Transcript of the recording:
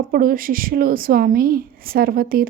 అప్పుడు శిష్యులు, స్వామి, సర్వతీర్థ.